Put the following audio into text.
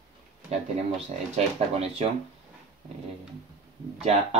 Ya tenemos hecha esta conexión. Ya.